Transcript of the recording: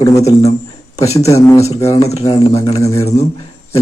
കുടുംബത്തിൽ നിന്നും പരിശുദ്ധ അമ്മയുടെ സ്വർഗാരോഹണ തിരുനാളിന്റെ മംഗളങ്ങൾ നേരുന്നു.